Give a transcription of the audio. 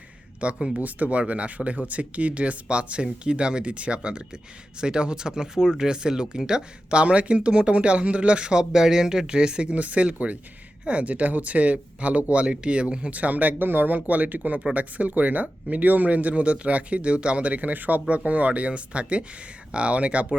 তখন বুঝতে পারবেন আসলে হচ্ছে কি ড্রেস পাচ্ছেন, কি দামে দিচ্ছি আপনাদেরকে। সেটা হচ্ছে আপনার ফুল ড্রেসের লুকিংটা। তো আমরা কিন্তু মোটামুটি আলহামদুলিল্লাহ সব ভ্যারিয়েন্টের ড্রেসে কিন্তু সেল করি। হ্যাঁ, যেটা হচ্ছে ভালো কোয়ালিটি এবং হচ্ছে আমরা একদম নর্মাল কোয়ালিটি কোনো প্রোডাক্ট সেল করি না, মিডিয়াম রেঞ্জের মধ্যে রাখি, যেহেতু আমাদের এখানে সব রকমের অডিয়েন্স থাকে। অনেক আপুরা।